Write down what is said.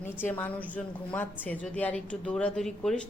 নিচে মানুষজন ঘুমাচ্ছে, যদি আর একটু দৌড়াদৌড়ি করিস।